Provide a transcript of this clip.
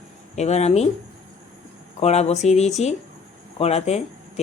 এবার আমি কড়া বসিয়ে দিয়েছি। কড়াতে।